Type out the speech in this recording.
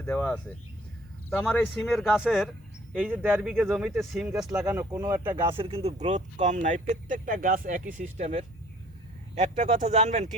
দেওয়া আছে। তো আমার এই সিমের গাছের এই যে 1.5 বিঘে জমিতে সিম গাছ লাগানো, কোনো একটা গাছের কিন্তু গ্রোথ কম নাই, প্রত্যেকটা গাছ একই সিস্টেমের। একটা কথা জানবেন।